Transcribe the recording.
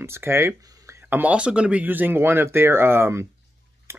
Okay. I'm also going to be using one of their